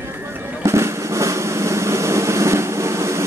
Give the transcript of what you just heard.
(no speech)